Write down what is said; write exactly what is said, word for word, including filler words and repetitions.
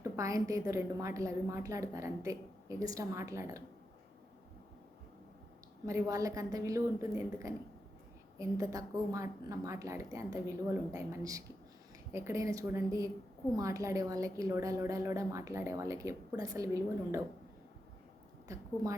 Point ఏదో రెండు మాటలు అవి మాట్లాడతారు అంతే, ఎగస్ట్రా మాట్లాడరు. మరి వాళ్ళకంత విలువ ఉంటుంది ఎందుకని? ఎంత తక్కువ మా మాట్లాడితే అంత విలువలు ఉంటాయి మనిషికి. ఎక్కడైనా చూడండి, ఎక్కువ మాట్లాడే వాళ్ళకి, లోడా లోడా లోడా మాట్లాడే వాళ్ళకి ఎప్పుడు అసలు విలువలు ఉండవు. తక్కువ మా.